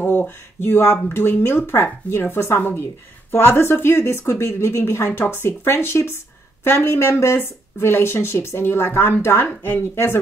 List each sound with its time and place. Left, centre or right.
0.0 s speech: left
5.2 s speech: left